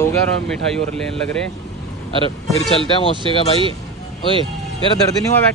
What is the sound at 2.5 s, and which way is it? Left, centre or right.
Speech, centre.